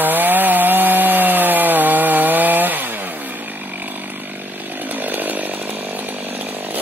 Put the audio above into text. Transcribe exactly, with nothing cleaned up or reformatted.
(no speech)